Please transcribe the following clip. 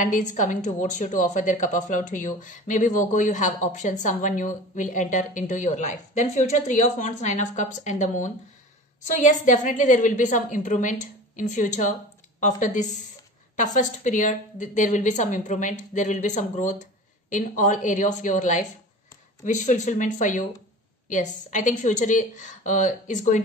And is coming towards you to offer their cup of love to you. Maybe Virgo, you have options, someone new will enter into your life. Then future, Three of Wands, Nine of Cups and the Moon. So yes, definitely there will be some improvement in future. After this toughest period, there will be some improvement. There will be some growth in all area of your life. Wish fulfillment for you. Yes, I think future is going